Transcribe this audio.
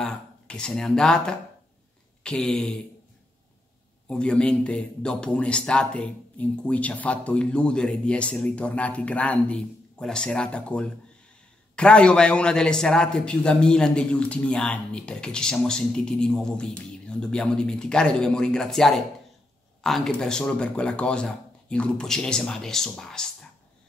Che se n'è andata, che ovviamente dopo un'estate in cui ci ha fatto illudere di essere ritornati grandi, quella serata col Craiova è una delle serate più da Milan degli ultimi anni, perché ci siamo sentiti di nuovo vivi. Non dobbiamo dimenticare, dobbiamo ringraziare anche per solo per quella cosa il gruppo cinese, ma adesso basta.